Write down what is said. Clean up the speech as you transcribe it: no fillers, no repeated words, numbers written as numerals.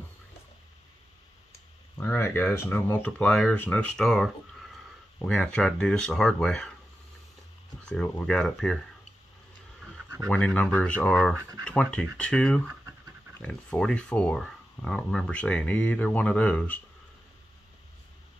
All right, guys, no multipliers, no star. We're going to try to do this the hard way. Let's see what we got up here. Winning numbers are 22 and 44. I don't remember saying either one of those.